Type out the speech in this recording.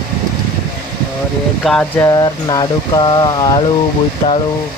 और ये ଗାଜର, ନାଡ଼ୁକା, ଆଳୁ, ବୋଇତାଳୁ।